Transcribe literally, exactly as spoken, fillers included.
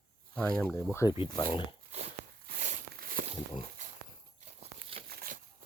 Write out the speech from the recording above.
มายามใดบ่เคยผิดหวังเลย เห็นบ่